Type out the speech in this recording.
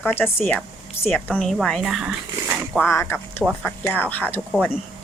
ก็จะเสียบตรงนี้ไว้นะคะแตงกวากับถั่วฝักยาวค่ะทุกคน